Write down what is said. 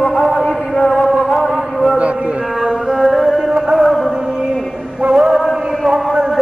صحائفنا وصحائف والدينا والسادات الحاضرين ووالديهم.